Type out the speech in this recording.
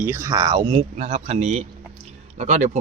ขาวมุกนะครับคันนี้ แล้วก็เดี๋ยวผม